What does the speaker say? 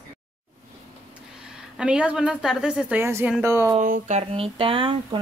Amigas, buenas tardes. Estoy haciendo carnita con